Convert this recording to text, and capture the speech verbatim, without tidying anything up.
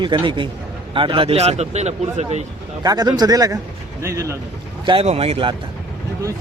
का नाही काही आठ दहा दिवस? आपल्या हातात नाही ना पुढचं काही. काका, तुमचं दिला का? नाही दिला. काय भाव मागितला आता?